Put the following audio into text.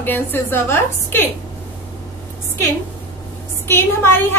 Organs is our skin. Skin हमारी।